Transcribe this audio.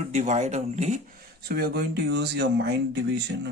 Divide only. So we are going to use your mind division.